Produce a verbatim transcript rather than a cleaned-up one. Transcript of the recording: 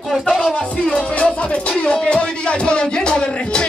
Estaba vacío, pero sabes, crío, que hoy día yo lo lleno de respeto.